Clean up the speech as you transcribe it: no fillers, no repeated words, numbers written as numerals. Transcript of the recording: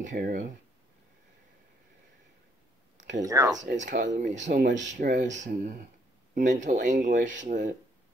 Care of. Because it's causing me so much stress and mental anguish that.